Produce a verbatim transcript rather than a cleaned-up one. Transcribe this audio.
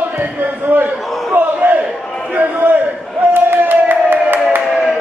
Give us away! Give us away! Hey!